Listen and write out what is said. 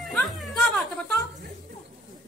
हाँ, क्या बात है, बताओ।